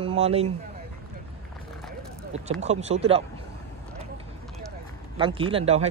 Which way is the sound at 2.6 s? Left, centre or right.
Centre.